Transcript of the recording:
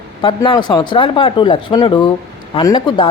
14 సంవత్సరాల పాటు లక్ష్మణుడు అన్నకు.